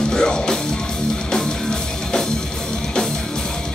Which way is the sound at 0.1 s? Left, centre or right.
Centre.